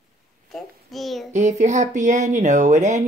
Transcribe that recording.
Thank you. If you're happy and you know it and